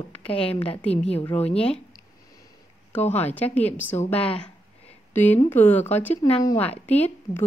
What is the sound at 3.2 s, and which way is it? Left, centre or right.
A woman's voice, centre.